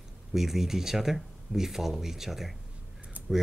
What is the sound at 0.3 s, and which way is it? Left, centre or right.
Speech, centre.